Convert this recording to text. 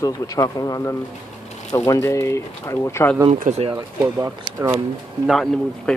Those with chocolate on them. So one day I will try them because they are like $4, and I'm not in the mood to pay.